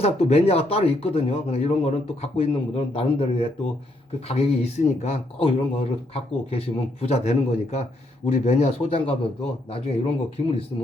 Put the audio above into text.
또 매니아가 따로 있거든요. 그냥 이런 거는 또 갖고 있는 분들은 나름대로의 또 그 가격이 있으니까 꼭 이런 거를 갖고 계시면 부자 되는 거니까 우리 매니아 소장가들도 나중에 이런 거 기물 있으면.